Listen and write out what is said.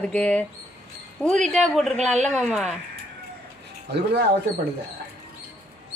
அதுக்கு ஊதிட்டா போட்டிருக்கலாம்ல மாமா. அதுக்குள்ள அவசரப்படுது.